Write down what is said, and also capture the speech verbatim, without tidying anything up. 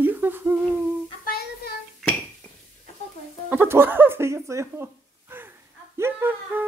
유후후. 아빠 이거 아빠 벌써. 아빠 도와서 이겼어요. 아빠. 유후후.